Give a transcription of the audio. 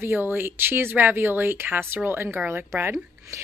Cheese ravioli casserole and garlic bread.